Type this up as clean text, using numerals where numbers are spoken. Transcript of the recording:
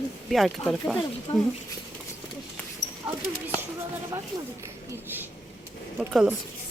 Bir arka tarafa. Tarafı tamam. Aa, dur, biz şuralara bakmadık hiç. Bakalım.